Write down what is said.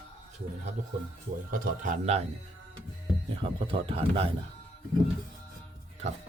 สวยนะครับทุกคนสวยเขาถอดฐานได้เนี่ย นี่ครับเขาถอดฐานได้นะ ครับ